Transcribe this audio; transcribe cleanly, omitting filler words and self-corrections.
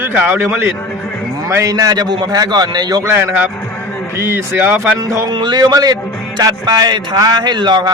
ชุดขาวเรียวมาดริดไม่น่าจะบุกมาแพ้ก่อนในยกแรกนะครับ พี่เสือฟันธงเรียวมาดริดจัดไปท้าให้ลองครับ